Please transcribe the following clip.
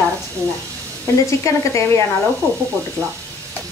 அரைச்சிக்கோங்க. இந்த சிக்கனுக்கு தேவையான அளவுக்கு உப்பு போட்டுக்கலாம்.